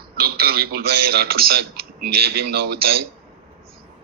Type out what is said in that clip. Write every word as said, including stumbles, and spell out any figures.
Doctor વિપુલભાઈ રાઠોડ સાહેબ, જય ભીમ, નમો બુદ્ધાય.